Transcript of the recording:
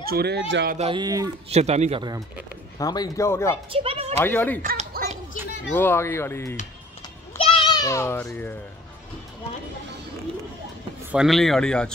चोरे ज़्यादा ही शैतानी कर रहे हैं हम। हाँ भाई क्या हो गया? आई गाड़ी, वो आ गई गाड़ी। और ये फाइनली गाड़ी आ।